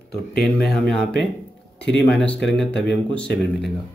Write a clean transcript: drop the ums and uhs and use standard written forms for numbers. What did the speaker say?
तो 10 में हम यहाँ पे 3 माइनस करेंगे तभी हमको 7 मिलेगा।